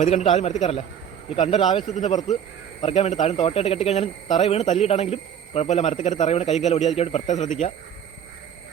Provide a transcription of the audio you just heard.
ഇത് കണ്ടിട്ട് ആരും മരത്തിൽ കയറില്ല. ഈ കണ്ടൊരു ആവേശത്തിന്റെ പുറത്ത് പറിക്കാൻ വേണ്ടി താഴെ തോട്ടയായിട്ട് കെട്ടിക്കഴിഞ്ഞാലും തറ വീണ് തല്ലിയിട്ടാണെങ്കിലും കുഴപ്പമില്ല. മരത്തിൽ കയറി തറ വീണ് കൈ കാലം ഒടിയാതിരിക്കാൻ വേണ്ടി പ്രത്യേകം ശ്രദ്ധിക്കുക.